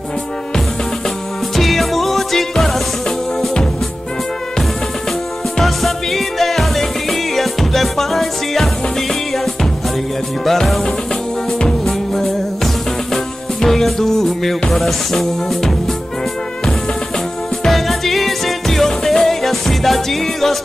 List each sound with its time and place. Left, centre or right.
1.6 s music: centre
5.6 s music: centre
10.4 s music: centre
17.6 s music: centre